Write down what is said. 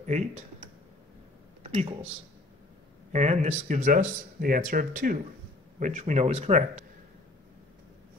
8 equals. And this gives us the answer of 2, which we know is correct.